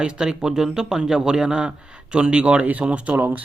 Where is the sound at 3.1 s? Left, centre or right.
Right.